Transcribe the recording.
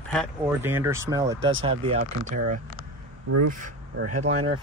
Pet or dander smell. It does have the Alcantara roof or headliner.